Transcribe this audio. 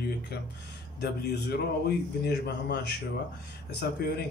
یەکەم W0، ئەوەی بنێژ بە هەمان شێوە. ئێستا پێوەرین.